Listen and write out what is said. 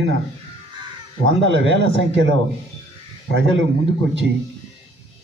వందల వేల సంఖ్యలో ప్రజలు ముందుకొచ్చి.